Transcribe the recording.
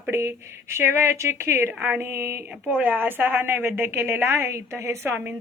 पापडी, शेवयाची खीर आणि पोळ्या असा हा नैवेद्य केलेला आहे. इथं हे स्वामींचं.